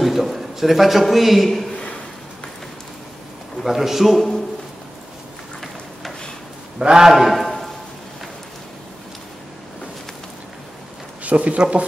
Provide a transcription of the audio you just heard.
Se le faccio qui, vado su. Bravi. Soffi troppo.